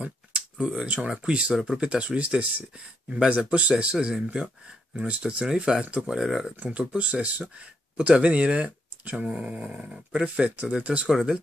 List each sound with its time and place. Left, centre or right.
0.0 s a sound: right
1.1 s speech: right
1.5 s speech: centre
6.5 s speech: right
11.1 s speech: centre